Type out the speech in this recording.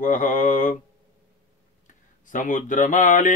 वह. समुद्रमालिनी.